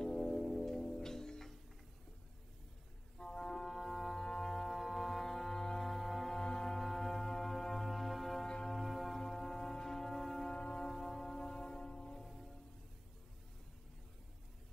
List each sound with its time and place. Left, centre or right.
0.0 s music: centre
0.3 s music: centre
3.2 s music: centre
3.5 s music: centre
6.3 s music: centre
8.4 s music: centre
8.7 s music: centre
10.5 s music: centre
10.9 s music: centre